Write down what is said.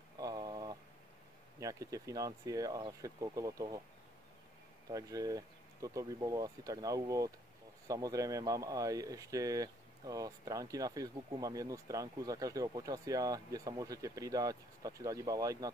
A nejaké tie financie a všetko okolo toho. Takže toto by bolo asi tak na úvod. Samozrejme mám aj ešte stránky na Facebooku, mám jednu stránku za každého počasia, kde sa môžete pridať, stačí dať iba like na